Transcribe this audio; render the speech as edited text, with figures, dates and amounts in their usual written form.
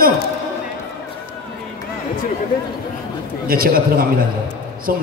이제 제가 들어갑니다. 이제.